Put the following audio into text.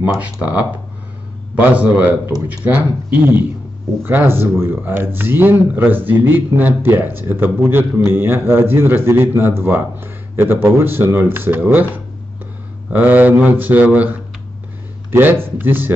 Масштаб, базовая точка и указываю 1 разделить на 5. Это будет у меня 1 разделить на 2. Это получится 0,5.